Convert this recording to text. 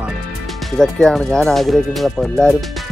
ഇതൊക്കെയാണ് ഞാൻ ആഗ്രഹിക്കുന്നത്. അപ്പോൾ എല്ലാവരും